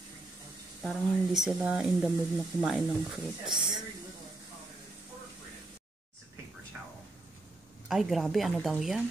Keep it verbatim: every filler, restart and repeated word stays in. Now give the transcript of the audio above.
Parang hindi sila in the mood na kumain ng fruits. Paper towel. Ay, grabe. Ano daw yan?